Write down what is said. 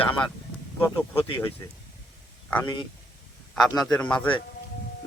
আমার কত ক্ষতি হয়েছে। আমি আপনাদের মাঝে।